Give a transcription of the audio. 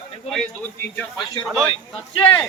2, 3, 4, 500 रुपये. 700.